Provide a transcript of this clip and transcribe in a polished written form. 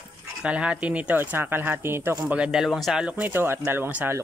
Kalahati nito at saka kalahati nito. Kumbaga dalawang salok nito at dalawang salok.